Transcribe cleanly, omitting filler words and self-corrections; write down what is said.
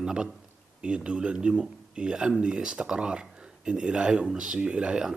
Nabad iyo dowladnimo iyo amni iyo istiqraar in Ilaahay uuna siiyo, Ilaahay aan.